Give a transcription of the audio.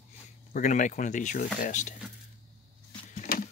We're going to make one of these really fast.